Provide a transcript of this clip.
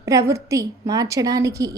ప్రవృత్తి మార్చడానికి.